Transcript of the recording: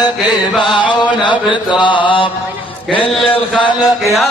باعونا بتراب، كل الخلق يا.